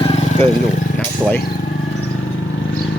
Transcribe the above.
เกิงอยู่นะสวย